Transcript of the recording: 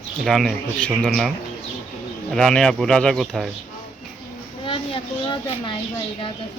রানী, খুব সুন্দর নাম। রানী আপু, রাজা কোথায়? রানী আপু, রাজা নাই ভাই, রাজা।